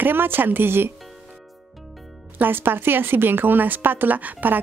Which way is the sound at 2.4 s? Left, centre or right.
Right.